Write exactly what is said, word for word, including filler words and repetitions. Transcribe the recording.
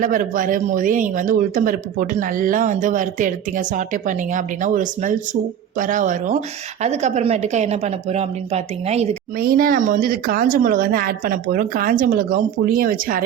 கடலைப்பருப்பு வரும்போதே நீங்கள் வந்து உளுத்தம்பருப்பு போட்டு நல்லா வந்து வறுத்து எடுத்தீங்க, சாட்டே பண்ணிங்க அப்படின்னா ஒரு ஸ்மெல் சூப்பராக வரும். அதுக்கப்புறமேட்டுக்கா என்ன பண்ண போகிறோம் அப்படின்னு பார்த்தீங்கன்னா, இதுக்கு மெயினாக நம்ம வந்து இது காஞ்ச மிளகா தான் ஆட் பண்ண போகிறோம். காஞ்ச மிளகாவும் புளியும் வச்சு அரை.